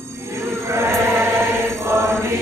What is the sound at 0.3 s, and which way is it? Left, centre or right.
Chant, right.